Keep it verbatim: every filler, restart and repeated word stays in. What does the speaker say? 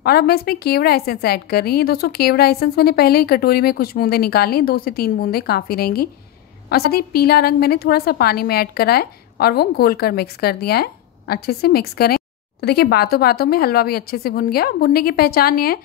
और अब मैं इसमें केवड़ा एसेंस ऐड कर रही हूँ। दोस्तों केवड़ा एसेंस मैंने पहले ही कटोरी में कुछ बूंदें निकाली, दो से तीन बूंदें काफ़ी रहेंगी। और साथ ही पीला रंग मैंने थोड़ा सा पानी में ऐड करा है और वो घोल कर मिक्स कर दिया है। अच्छे से मिक्स करें। तो देखिए बातों बातों में हलवा भी अच्छे से भुन गया। भुनने की पहचान ये है।